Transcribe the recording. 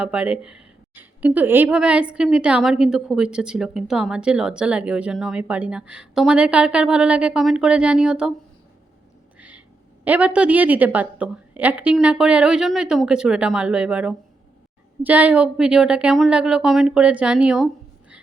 পারে। কিন্তু এইভাবে আইসক্রিম নিতে আমার কিন্তু খুব ইচ্ছে ছিল, কিন্তু আমার যে লজ্জা লাগে ওই জন্য আমি পারি না। তোমাদের কার কার ভালো লাগে কমেন্ট করে জানিও তো। এবার তো দিয়ে দিতে পারতো, অ্যাক্টিং না করে, আর ওই জন্যই তো মুখে ছুরিটা মারলো এবারও। যাই হোক, ভিডিওটা কেমন লাগলো কমেন্ট করে জানিও।